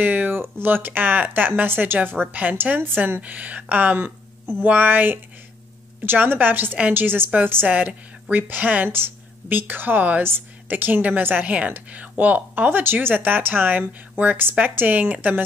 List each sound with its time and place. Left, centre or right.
0.0 s speech: right
7.6 s speech: right